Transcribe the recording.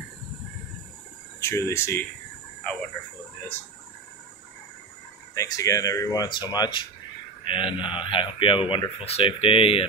Truly see how wonderful it is. Thanks again, everyone, so much. And I hope you have a wonderful, safe day.